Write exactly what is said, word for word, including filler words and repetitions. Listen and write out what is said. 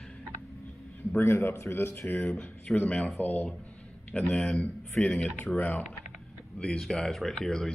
Bringing it up through this tube, through the manifold, and then feeding it throughout these guys right here, these.